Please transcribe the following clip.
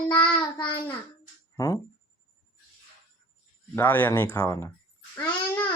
હમ, ડાળિયા નહીં ખાવાના.